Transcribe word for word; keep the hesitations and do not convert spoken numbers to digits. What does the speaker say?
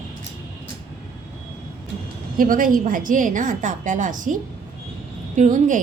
हे बघा, ही भाजी आहे ना आता आपल्याला अशी पिळून घ्यायची.